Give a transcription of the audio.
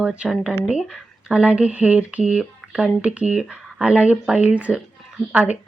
అంటండి. అలాగే హెయిర్కి, కంటికి, అలాగే పైల్స్ అదే.